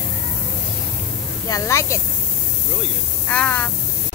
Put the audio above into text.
Yeah, like it. Really good.